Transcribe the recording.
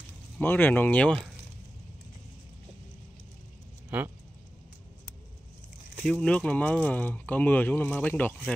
Mới ra non nhéo à. Đó. Thiếu nước nó mới có mưa xuống nó mới bánh đọt ra.